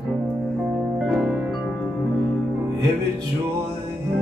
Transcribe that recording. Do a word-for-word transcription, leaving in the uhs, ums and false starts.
Every joy.